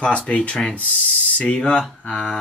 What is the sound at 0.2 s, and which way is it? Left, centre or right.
Speech, centre.